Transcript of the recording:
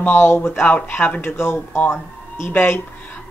All without having to go on eBay.